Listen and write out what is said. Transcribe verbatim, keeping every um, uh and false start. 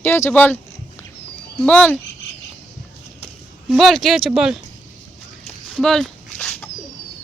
কি হয়েছে বল, বল, বল, কি হয়েছে বল, বল।